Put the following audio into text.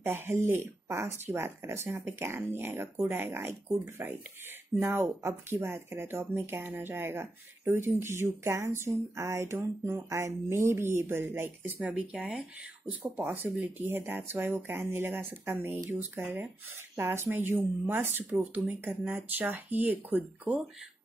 पहले पास्ट की बात करें तो यहाँ पे कैन नहीं आएगा, कुड आएगा, I could write. Now अब की बात करें तो अब में can आ जाएगा। Do you think you can swim? I don't know, I may be able. Like इसमें अभी क्या है, उसको पॉसिबिलिटी है, that's why वो कैन नहीं लगा सकता, मे यूज कर रहे हैं। लास्ट में you must prove, तुम्हें करना चाहिए खुद को।